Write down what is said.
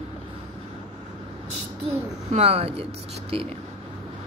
4. Молодец, 4.